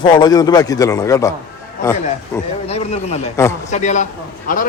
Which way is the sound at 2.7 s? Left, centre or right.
Centre.